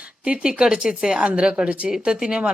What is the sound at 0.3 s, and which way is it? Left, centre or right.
Speech, right.